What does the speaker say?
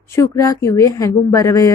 ශුක්‍රා කිව්වේ හැඟුම්බරවය.